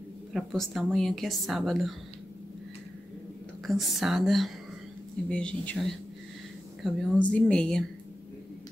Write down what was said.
Pra postar amanhã, que é sábado. Tô cansada. E ver, gente, olha. Acabei 11:30.